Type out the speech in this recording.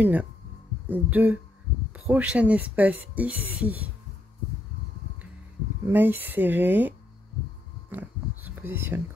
1, 2, prochain espace ici, maille serrée. Voilà, on se positionne.